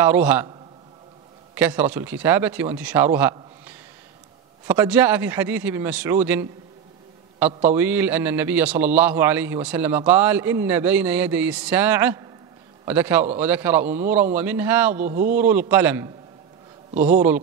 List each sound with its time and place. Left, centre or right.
0.0 s a man's voice: centre
15.0 s a man's voice: right
15.3 s a man's voice: centre
16.9 s a man's voice: right